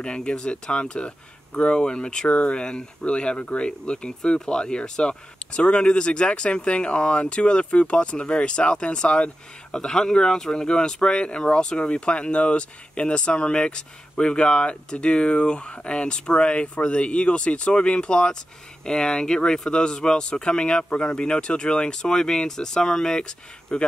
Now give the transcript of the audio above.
And gives it time to grow and mature and really have a great looking food plot here. So we're going to do this exact same thing on two other food plots on the very south end side of the hunting grounds. We're going to go and spray it, and we're also going to be planting those in the summer mix. We've got to do and spray for the Eagle Seed soybean plots and get ready for those as well. So coming up, we're going to be no-till drilling soybeans, the summer mix. We've got